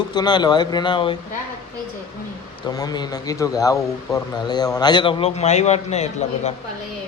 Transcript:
દુખતું ના એટલે વાઇપરી ના હોય. રાહત થઈ જાય ઘણી. તો મમ્મીને કીધું કે આવો ઉપર ને લઈ આવો. આજે તો બ્લોગમાં આવ્યા જ નહીં એટલા બધા. પપ્પા લઈ.